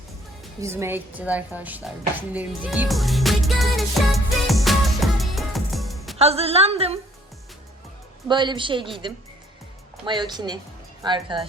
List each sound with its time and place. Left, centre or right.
0.6 s a sound: centre
6.1 s a woman's voice: right
8.3 s a woman's voice: centre
10.1 s a woman's voice: centre